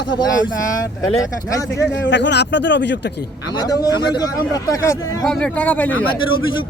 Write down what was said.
তাহলে এখন আপনাদের অভিযোগটা কি? আমাদের অভিযোগ। আমরা টাকা আমাদের অভিযোগ।